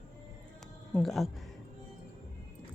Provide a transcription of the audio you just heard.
Enggak.